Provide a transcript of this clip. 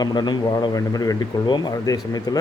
நலமுடனும் வாழ வேண்டும் என்று வேண்டிக் கொள்வோம். அதே சமயத்தில்.